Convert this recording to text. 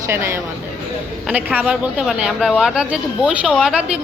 নাই আমাদের, মানে খাবার বলতে মানে আমরা অর্ডার যেহেতু বসে অর্ডার দিই।